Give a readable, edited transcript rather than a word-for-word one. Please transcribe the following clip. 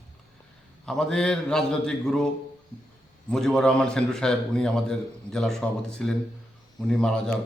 আমাদের রাজনৈতিক গুরু মুজিবুর রহমান সেন্টু সাহেব, উনি আমাদের জেলার সভাপতি ছিলেন। উনি মারা যাওয়ার